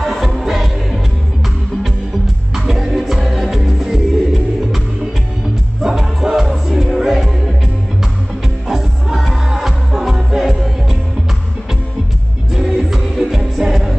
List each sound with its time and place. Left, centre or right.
0.0 s music: centre
2.5 s music: centre
8.6 s music: centre
12.5 s music: centre